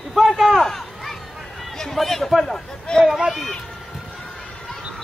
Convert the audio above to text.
¡Y falta! Sí, Mati, que falta. Llega, Mati.